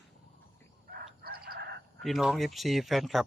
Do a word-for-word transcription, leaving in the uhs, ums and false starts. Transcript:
พี่น้อง FC แฟนคลับ